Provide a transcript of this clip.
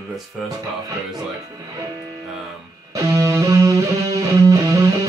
This first half goes like.